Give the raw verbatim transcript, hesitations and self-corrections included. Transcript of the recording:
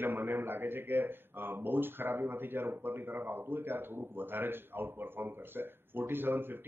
એટલે મને એમ લાગે છે કે બહુ જ ખરાબીમાંથી જ્યારે ઉપરની તરફ આવતું હોય ત્યારે થોડુંક વધારે જ આઉટ પરફોર્મ કરશે. Forty seven fifty.